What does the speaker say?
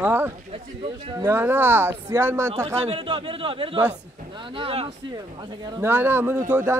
نانا سیانمان تەقان بەس. نانا من و تۆ.